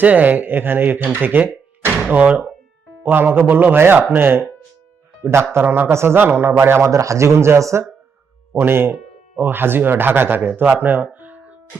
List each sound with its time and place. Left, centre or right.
0.0 s speech: right
3.0 s a man's voice: right
5.6 s speech: right
5.9 s a man's voice: right